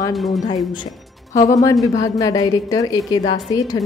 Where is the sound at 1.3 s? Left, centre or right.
Left.